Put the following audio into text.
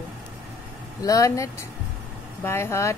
Learn it by heart.